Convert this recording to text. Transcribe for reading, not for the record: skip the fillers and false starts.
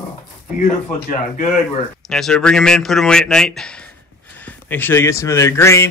Beautiful job. Good work. Now, so I bring them in, put them away at night. Make sure they get some of their grain.